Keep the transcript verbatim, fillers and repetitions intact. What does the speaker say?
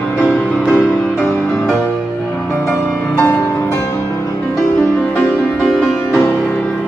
(no speech)